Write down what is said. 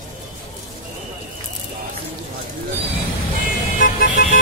(no speech)